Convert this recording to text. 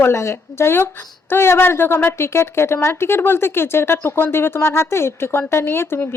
লাগে। যাই হোক, তো এবার দেখো আমরা টিকিট কেটে, মানে টিকিট বলতে কি, যে একটা টোকন দিবে তোমার হাতে, এই টোকনটা নিয়ে তুমি।